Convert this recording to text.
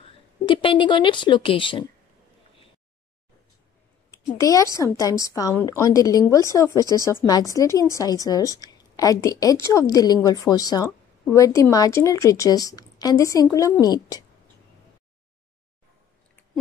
depending on its location. They are sometimes found on the lingual surfaces of maxillary incisors at the edge of the lingual fossa where the marginal ridges and the cingulum meet.